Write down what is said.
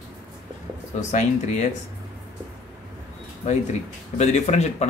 So sin 3x by 3. இப்போ இது differentiate பண்ண.